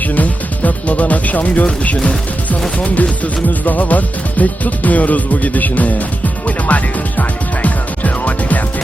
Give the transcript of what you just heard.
İşini, yatmadan akşam gör işini. Sana son bir sözümüz daha var, pek tutmuyoruz bu gidişini.